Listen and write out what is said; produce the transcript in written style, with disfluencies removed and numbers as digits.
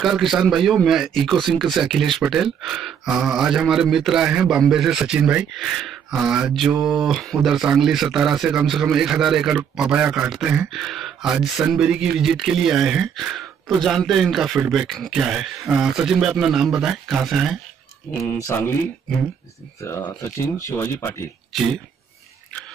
नमस्कार किसान भाइयों, मैं इकोसिंक से अखिलेश पटेल। आज हमारे मित्र आए हैं बॉम्बे से सचिन भाई, जो उधर सांगली सतारा से कम से कम 1000 एकड़ पपाया काटते हैं। आज सनबेरी की विजिट के लिए आए हैं, तो जानते हैं इनका फीडबैक क्या है। सचिन भाई, अपना नाम बताएं, कहाँ से आए हैं? सांगली, सचिन शिवाजी पाटिल। जी।